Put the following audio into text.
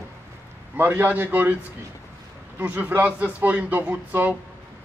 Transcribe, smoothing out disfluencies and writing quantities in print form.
Marianie Gorycki, którzy wraz ze swoim dowódcą